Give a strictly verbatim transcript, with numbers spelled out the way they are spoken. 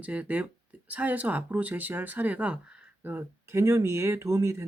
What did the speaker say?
이제 내 사에서 앞으로 제시할 사례가 어, 개념 이해에 도움이 된다.